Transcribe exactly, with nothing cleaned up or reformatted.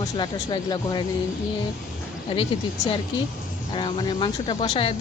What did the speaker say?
মশলা টশলা এগুলো ঘরে নিয়ে রেখে দিচ্ছি আর কি। আর মানে মাংসটা বসায়।